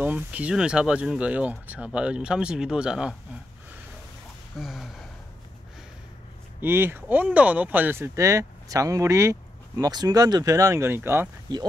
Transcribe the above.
좀 기준을 잡아주는 거예요. 자, 봐요. 지금 32도잖아. 이 온도가 높아졌을 때 작물이 막 순간적으로 변하는 거니까 이.